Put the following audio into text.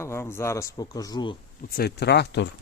Вам зараз покажу цей трактор.